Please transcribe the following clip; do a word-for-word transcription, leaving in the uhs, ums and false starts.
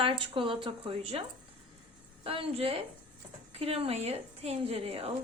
Çikolata koyacağım. Önce kremayı tencereye alıyorum.